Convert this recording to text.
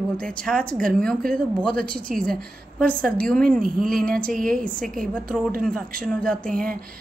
बोलते हैं। छाछ गर्मियों के लिए तो बहुत अच्छी चीज़ है, पर सर्दियों में नहीं लेना चाहिए। इससे कई बार थ्रोट इन्फेक्शन हो जाते हैं।